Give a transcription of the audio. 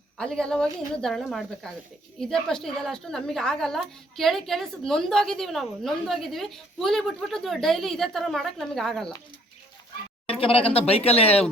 ಅಲ್ಲಿಗೆಲ್ಲ ಹೋಗಿ ಇನ್ನೂ ಧರಣ ಮಾಡಬೇಕಾಗುತ್ತೆ. ಇದೇ ಫಸ್ಟ್, ಇದೇ ಲಾಸ್ಟು. ನಮಗೆ ಆಗಲ್ಲ. ಕೇಳಿ ಕೇಳಿ ನೊಂದೋಗಿದ್ದೀವಿ ನಾವು, ನೊಂದೋಗಿದ್ದೀವಿ. ಕೂಲಿ ಬಿಟ್ಬಿಟ್ಟು ಡೈಲಿ ಇದೇ ಥರ ಮಾಡೋಕೆ ನಮಗೆ ಆಗಲ್ಲ. ಬರಕಂತ ಬೈಕಲ್ಲಿ.